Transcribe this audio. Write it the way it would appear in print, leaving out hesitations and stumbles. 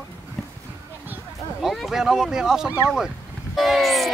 Oh, probeer nou wat meer afstand te houden.